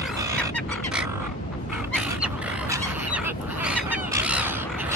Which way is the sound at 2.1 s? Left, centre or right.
Centre.